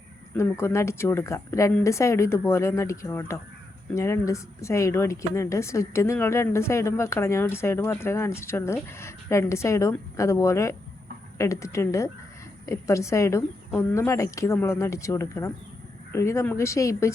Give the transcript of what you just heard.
നമുക്കൊന്ന് അടിച്ചു കൊടുക്കാം. രണ്ട് സൈഡും ഇതുപോലെ ഒന്ന് അടിക്കണം കേട്ടോ. ഞാൻ രണ്ട് സൈഡും അടിക്കുന്നുണ്ട്. സ്ലിറ്റ് നിങ്ങൾ രണ്ട് സൈഡും വെക്കണം. ഞാൻ ഒരു സൈഡ് മാത്രമേ കാണിച്ചിട്ടുള്ളൂ. രണ്ട് സൈഡും അതുപോലെ എടുത്തിട്ടുണ്ട്. ഇപ്പുറ സൈഡും ഒന്ന് മടക്കി നമ്മളൊന്ന് അടിച്ചു കൊടുക്കണം. ഇനി നമുക്ക് ഷേപ്പ്.